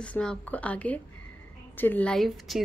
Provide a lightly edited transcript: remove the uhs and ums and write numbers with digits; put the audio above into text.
मैं आपको आगे जो लाइव चीज़।